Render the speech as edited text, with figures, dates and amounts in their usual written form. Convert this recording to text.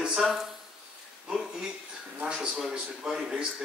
Ну и наша с вами судьба еврейская.